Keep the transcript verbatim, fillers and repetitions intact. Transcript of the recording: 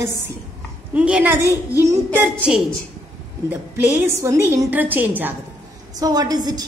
C. இங்க என்னது? Interchange. இந்த பிளேஸ் வந்து இன்டர்சேஞ்ச் ஆகுது. So what is it?